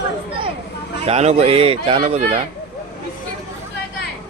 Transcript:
चहा नको, ए चहा नको तुला.